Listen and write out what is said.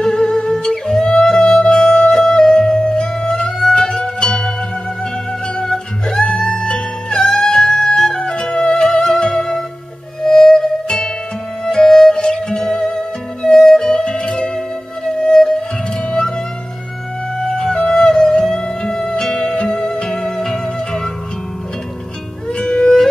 (no speech)